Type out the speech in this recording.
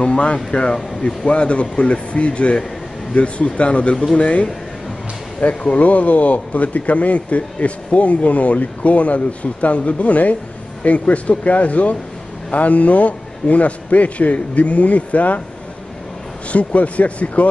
Non manca il quadro con l'effigie del sultano del Brunei. Ecco, loro praticamente espongono l'icona del sultano del Brunei e in questo caso hanno una specie di immunità su qualsiasi cosa.